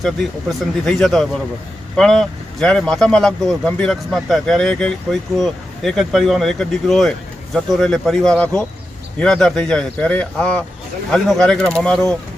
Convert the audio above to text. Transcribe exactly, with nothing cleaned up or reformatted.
ફ્રેક્ચરથી ઓપરેશનથી થઈ જતા હોય બરોબર, પણ જ્યારે માથામાં લાગતો હોય, ગંભીર અકસ્માત થાય ત્યારે એક કોઈક એક જ પરિવારનો એક જ દીકરો હોય, જતો રહે એટલે પરિવાર આખો નિરાધાર થઈ જાય છે. ત્યારે આ આજનો કાર્યક્રમ અમારો.